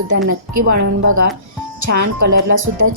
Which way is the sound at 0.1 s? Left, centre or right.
Right.